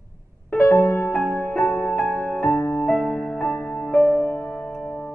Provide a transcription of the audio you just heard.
(no speech)